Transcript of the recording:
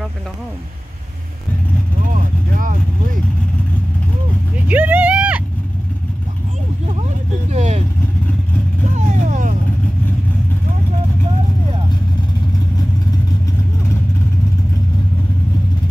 Off and go home. Oh, golly. Did you do that? No, your husband did. Damn.